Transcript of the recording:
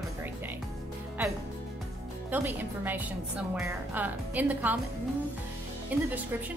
Have a great day. Oh, there'll be information somewhere in the comment, in the description.